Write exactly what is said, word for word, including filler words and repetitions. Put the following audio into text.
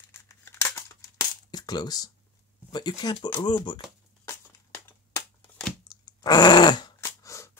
It closes, but you can't put a rulebook. Ah!